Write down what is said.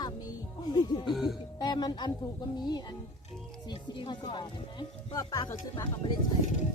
มี แต่มันอันถูกก็มีอัน40 50 บาท เพราะว่าป้าเขาซื้อมาเขาไม่ได้ใช้